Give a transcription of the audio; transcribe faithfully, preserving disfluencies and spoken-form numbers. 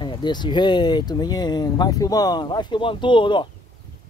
É desse jeito, menino. Vai filmando, vai filmando tudo, ó.